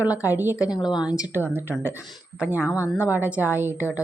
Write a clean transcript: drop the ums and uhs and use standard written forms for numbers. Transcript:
ഉള്ള കടിയൊക്കെ ഞങ്ങൾ വാങ്ങിച്ചിട്ട് വന്നിട്ടുണ്ട്. അപ്പം ഞാൻ വന്ന പാടെ ചായ ഇട്ട് കേട്ടോ.